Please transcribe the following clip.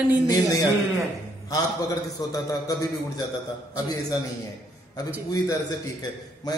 नींद नहीं आती, हाथ पकड़ के सोता था, कभी भी उठ जाता था। अभी ऐसा नहीं है, अभी पूरी तरह से ठीक है। मैं।